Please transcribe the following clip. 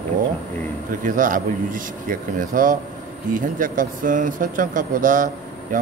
그렇죠. 예. 그렇게 해서 압을 유지시키게끔 해서 이 현재 값은 설정 값보다.